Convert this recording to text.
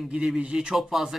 Gidebileceği çok fazla.